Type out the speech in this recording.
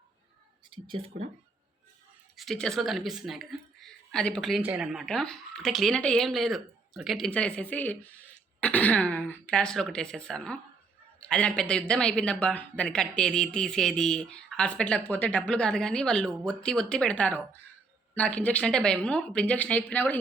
Stitches కూడా కనిపిస్తున్నాయి కదా, అది ఇప్పుడు క్లీన్ చేయాలన్నమాట. అంటే క్లీన్ అంటే ఏం లేదు, ఓకే టించర్ వేసేసి ప్లాస్టర్ ఒకటి వేసేస్తాను. అది నాకు పెద్ద యుద్ధం అయిపోయిందబ్బా. దాన్ని కట్టేది తీసేది, హాస్పిటల్కి పోతే డబ్బులు కాదు కానీ వాళ్ళు ఒత్తి ఒత్తి పెడతారు. నాకు ఇంజక్షన్ అంటే భయము. ఇప్పుడు ఇంజక్షన్ అయిపోయినా కూడా.